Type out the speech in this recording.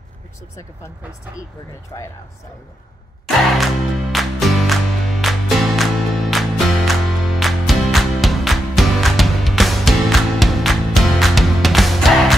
Which looks like a fun place to eat. We're going to try it out. So.